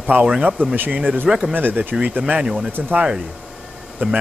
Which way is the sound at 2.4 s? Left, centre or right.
Centre.